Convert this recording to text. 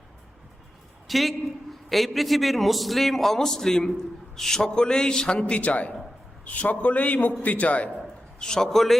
ঠিক এই পৃথিবীর মুসলিম অমুসলিম সকলেই শান্তি চায়, সকলেই মুক্তি চায়, সকলেই।